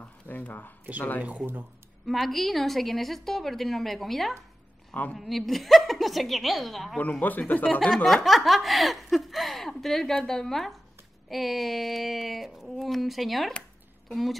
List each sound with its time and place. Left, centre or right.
0.0 s speech: left
1.4 s speech: right
2.0 s speech: centre
7.0 s speech: left
7.9 s speech: centre
13.5 s chopping: left